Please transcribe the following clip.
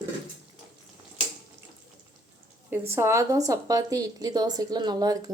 இது சாதம், சப்பாத்தி, இட்லி, தோசைக்கெலாம் நல்லா இருக்குங்க.